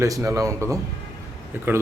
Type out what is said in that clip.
ఎలా ఉంటుందో ఇక్కడ.